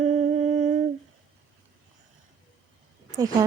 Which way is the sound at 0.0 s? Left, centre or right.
Right.